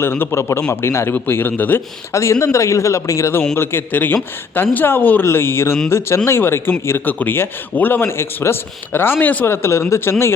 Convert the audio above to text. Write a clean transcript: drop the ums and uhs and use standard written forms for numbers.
இருந்து புறப்படும் அப்படின்னு அறிவிப்பு இருந்தது. அது எந்தெந்த ரயில்கள் அப்படிங்கிறது உங்களுக்கே தெரியும். தஞ்சாவூரில் இருந்து சென்னை வரைக்கும் இருக்கக்கூடிய உழவன் எக்ஸ்பிரஸ், ராமேஸ்வரத்திலிருந்து சென்னை.